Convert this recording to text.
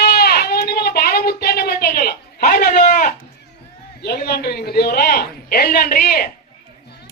ಆದ್ರೆ ನಿಮಗೆ ಬಾಳ ಮುತ್ಯನ ಭೇಟಿಯಾಗಿಲ್ಲ. ಹೌದದು. ಎಲ್ಲಿದಾನ್ರಿ ನಿಮ್ಮ ದೇವರ? ಎಲ್ಲನ್ರಿ?